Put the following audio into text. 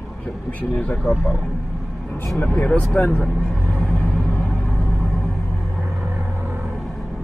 Żebym się nie zakopał. Się lepiej rozpędzę.